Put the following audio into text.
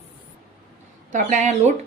તો આપણે અહીંયા લોટ